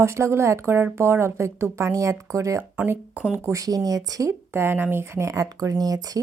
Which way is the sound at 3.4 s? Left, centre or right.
Right.